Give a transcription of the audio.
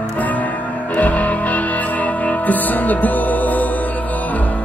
För som det borde vara.